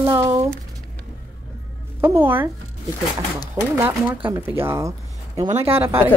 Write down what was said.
Below for more, because I have a whole lot more coming for y'all. And when I got up out of